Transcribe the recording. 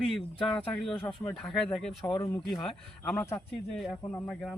যারা চাকরি করে সবসময় ঢাকায় থাকে, শহরের মুখী হয়। আমরা চাচ্ছি যে এখন আমরা গ্রাম।